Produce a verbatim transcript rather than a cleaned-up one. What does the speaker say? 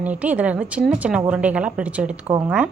பண்ணிவிட்டு இதில் இருந்து சின்ன சின்ன உருண்டைகளாக பிடிச்சு எடுத்துக்கோங்க.